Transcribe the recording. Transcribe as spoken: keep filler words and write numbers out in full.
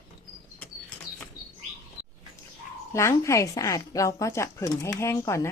ล้างไข่สะอาดเราก็จะผึ่งให้แห้งก่อนนะ